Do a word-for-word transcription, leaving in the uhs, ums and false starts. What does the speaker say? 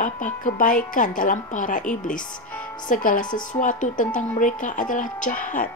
Apa kebaikan dalam para iblis. Segala sesuatu tentang mereka adalah jahat.